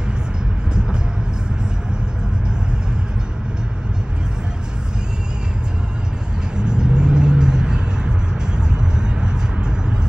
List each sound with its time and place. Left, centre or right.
6.5 s vehicle: centre